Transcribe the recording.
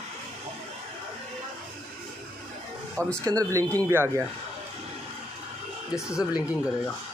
अब इसके अंदर ब्लिंकिंग भी आ गया, जिससे से ब्लिंकिंग करेगा।